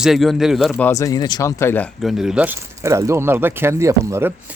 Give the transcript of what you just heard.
Bize gönderiyorlar. Bazen yine çantayla gönderiyorlar. Herhalde onlar da kendi yapımları.